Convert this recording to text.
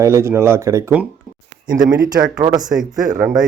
Mileage நல்லா கிடைக்கும். இந்த மினி டிராக்டரோட சேர்த்து.